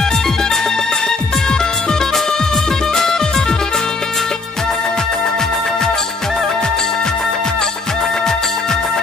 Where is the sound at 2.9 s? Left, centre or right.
Centre.